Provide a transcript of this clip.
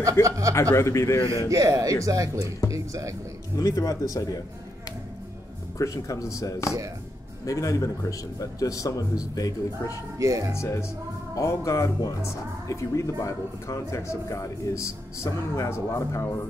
I'd rather be there than Yeah, here. Exactly. Let me throw out this idea. Christian comes and says, Yeah. Maybe not even a Christian, but just someone who's vaguely Christian. Yeah. And says, all God wants, if you read the Bible, the context of God is someone who has a lot of power.